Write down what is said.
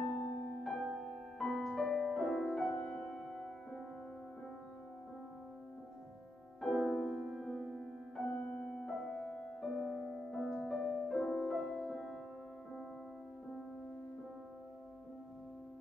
(no speech)